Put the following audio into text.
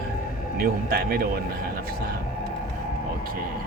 นิ้วผมแตะไม่โดนนะฮะ รับทราบ โอเค